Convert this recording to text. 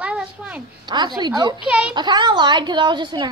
Lila's fine. I actually do. Okay. I kind of lied because I was just in a